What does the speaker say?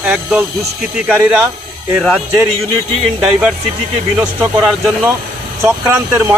একদল দুষ্কৃতিকারীরা এ রাজ্যের unity in ডাইভার্সিটিকে বিনষ্ট করার জন্য চক্রান্তের।